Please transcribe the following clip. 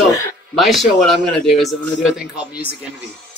My show, what I'm going to do is I'm going to do a thing called Music Envy.